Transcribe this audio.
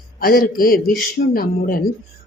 அதற்கு விஷ்ணு நம்முடன்.